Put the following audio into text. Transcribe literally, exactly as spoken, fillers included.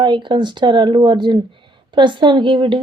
Icon star Allu Arjun ప్రస్తుతానికి విడి.